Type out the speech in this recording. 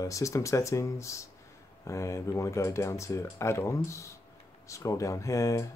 System settings, and we want to go down to add-ons, scroll down here.